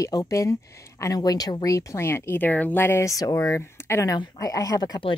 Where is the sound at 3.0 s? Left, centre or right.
Left.